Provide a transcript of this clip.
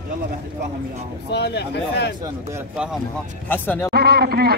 يلا ما تفاهم وياهم. صالح حسن ودير تفاهم. ها حسن يلا.